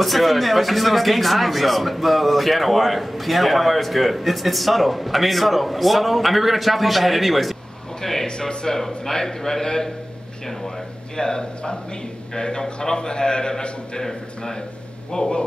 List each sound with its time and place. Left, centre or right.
0.0 s speech: centre
8.0 s a sound: centre
8.3 s a man's voice: centre
11.1 s a man's voice: centre